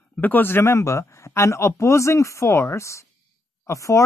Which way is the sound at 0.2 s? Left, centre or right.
Left.